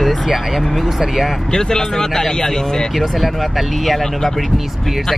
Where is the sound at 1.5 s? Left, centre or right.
Centre.